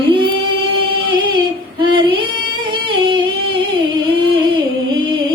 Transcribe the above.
Hari.